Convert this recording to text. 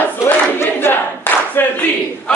The way you get down. Said D.